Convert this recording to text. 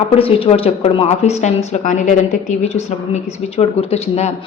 అప్పుడు switch word చెప్పుకోవడం, office టైమింగ్స్లో కానీ లేదంటే టీవీ చూసినప్పుడు మీకు స్విచ్ వర్డ్ గుర్తొచ్చిందా?